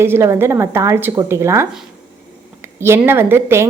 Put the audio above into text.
ஸ்டேஜில் வந்து நம்ம தாளித்து கொட்டிக்கலாம். எண்ணெய் வந்து தேங்காய்.